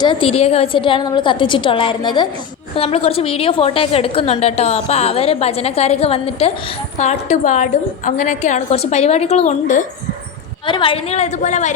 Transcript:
തിരിയൊക്കെ വെച്ചിട്ടാണ് നമ്മൾ കത്തിച്ചിട്ടുള്ളായിരുന്നത്. അപ്പോൾ നമ്മൾ കുറച്ച് വീഡിയോ ഫോട്ടോയൊക്കെ എടുക്കുന്നുണ്ട് കേട്ടോ. അപ്പോൾ അവർ ഭജനക്കാരൊക്കെ വന്നിട്ട് പാട്ട് പാടും, അങ്ങനെയൊക്കെയാണ് കുറച്ച് പരിപാടികളുണ്ട്. അവർ വഴിനീളം ഇതുപോലെ.